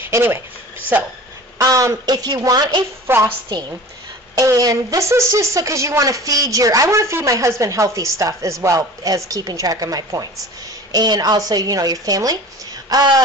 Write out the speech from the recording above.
Anyway, so if you want a frosting, and this is just because you want to feed your, I want to feed my husband healthy stuff as well as keeping track of my points. And also, you know, your family.